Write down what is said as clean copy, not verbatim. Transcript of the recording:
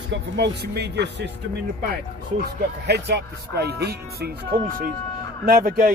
It's got the multimedia system in the back. It's also got the heads-up display, heated seats, cool seats, navigation.